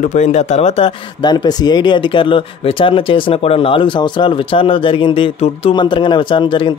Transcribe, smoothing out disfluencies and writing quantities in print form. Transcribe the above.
ఉండిపోయింది. ఆ తర్వాత దానిపై సిఐడి అధికారులు విచారణ చేసినా కూడా 4 సంవత్సరాలు విచారణ జరిగింది. తుర్తు మంత్రంగానే విచారణ జరిగిన.